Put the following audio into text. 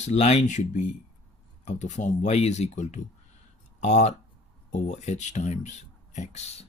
Line should be of the form y is equal to r over h times x.